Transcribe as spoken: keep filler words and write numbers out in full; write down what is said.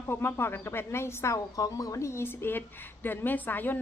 พบมาพอกันกับแอดในเสาร์ของมือวันที่ ยี่สิบเอ็ด เดือนเมษายน